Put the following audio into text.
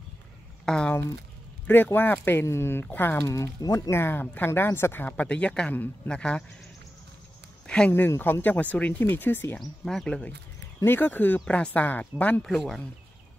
เรียกว่าเป็นความงดงามทางด้านสถาปัตยกรรมนะคะ แห่งหนึ่งของจังหวัดสุรินทร์ที่มีชื่อเสียงมากเลย นี่ก็คือปราสาทบ้านพลวง